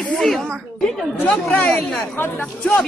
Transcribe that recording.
Все правильно. Все.